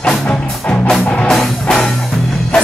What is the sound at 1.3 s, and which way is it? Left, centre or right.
Music, centre.